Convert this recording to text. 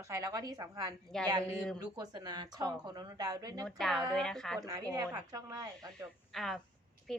ใครแล้วก็ที่สำคัญ อย่าลืม ดูโฆษณาช่องของน้องนุชดาวด้วยนะ นุชดาวด้วยนะคะ ทุกคนนะ ทุกคน พี่แพรผักช่องได้ก่อนจบ พี่